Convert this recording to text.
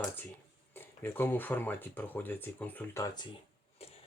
В якому форматі проходять ці консультації?